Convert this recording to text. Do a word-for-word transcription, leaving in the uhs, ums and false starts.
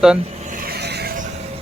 Ton.